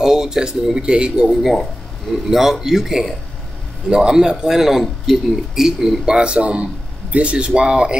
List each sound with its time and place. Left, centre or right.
0.0 s a man's voice: centre
1.4 s a man's voice: centre